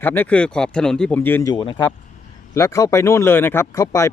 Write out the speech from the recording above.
ครับนี่คือขอบถนนที่ผมยืนอยู่นะครับ แล้วเข้าไปนู่นเลยนะครับ เข้าไป